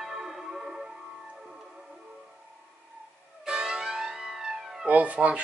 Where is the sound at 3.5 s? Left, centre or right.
Centre.